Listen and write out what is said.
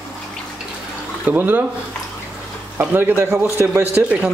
তো বন্ধুরা, আপনাদেরকে দেখাবো step by step. এখান।